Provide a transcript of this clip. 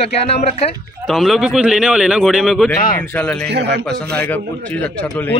क्या नाम रखा है? तो हम लोग भी कुछ लेने वाले ना घोड़े में कुछ? लेंगे इंशाल्लाह, लेंगे भाई, पसंद आएगा कुछ चीज अच्छा तो लेंगे।